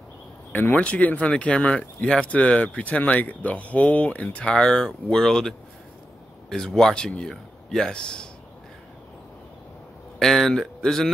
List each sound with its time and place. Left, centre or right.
0.5 s speech: left
10.1 s speech: centre